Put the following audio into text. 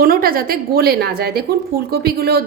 কোনোটা যাতে গলে না যায়। দেখুন ফুলকপিগুলো।